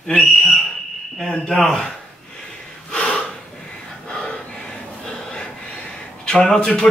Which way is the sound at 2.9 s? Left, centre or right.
Centre.